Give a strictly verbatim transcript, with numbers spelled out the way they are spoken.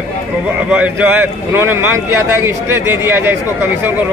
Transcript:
जो है उन्होंने मांग किया था कि स्टे दे दिया जाए इसको, कमीशन को।